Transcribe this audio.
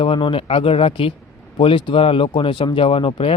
આગેવાનોને આગળ રાખી પોલીસ દ્વારા લોકોને સમજાવવાનો પ્રયાસ.